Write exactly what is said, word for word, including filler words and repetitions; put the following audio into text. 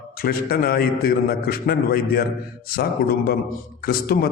ക്ലിഷ്ടനായിത്തീർന്ന കൃഷ്ണൻ വൈദ്യർ സകുടുംബം ക്രിസ്തുമത.